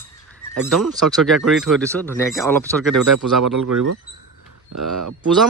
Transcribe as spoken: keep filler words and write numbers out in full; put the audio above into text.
একদম চকচকীয়া কৰি থৈ দিছোঁ ধুনীয়াকৈ। অলপ পিছতকৈ দেউতাই পূজা পাতল কৰিব। পূজা।